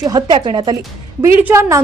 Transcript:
हत्या करण्यात आली. बीडच्या.